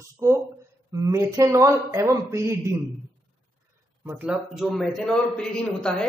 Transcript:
उसको मेथेनॉल एवं पिरिडीन, मतलब जो मेथेनॉल और पिरिडीन होता है।